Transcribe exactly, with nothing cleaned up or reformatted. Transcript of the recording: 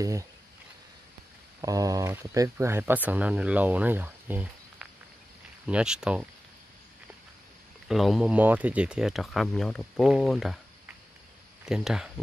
Ờ, tôi biết vừa hay bắt sẵn nào này lâu nữa rồi nhớ chỉ tao lâu mò mò thì chỉ thì cho khám nhớ được bốn ra tiền ra.